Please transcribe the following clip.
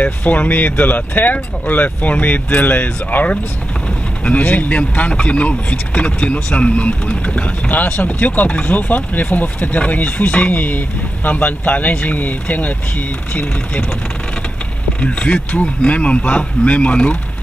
Les fourmis de la terre ou les fourmis de les arbres? Anao zegny le amin'ny tany tianao, vitsiky tegna tianao sa ambony kakazo? Ah, samby tiako aby izy io fa le fomba fitadiavana izy fo zegny ambany tany agny zegny tegna tian'le debako. Il veut tout, même en bas, même en haut.